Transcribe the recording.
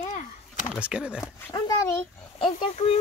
Yeah. Oh, let's get it then. And Daddy, is the green